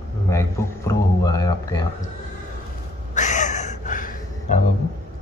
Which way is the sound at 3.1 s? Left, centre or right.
Left.